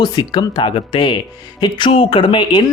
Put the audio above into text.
ಸಿಕ್ಕಂತಾಗತ್ತೆ. ಹೆಚ್ಚು ಕಡಿಮೆ.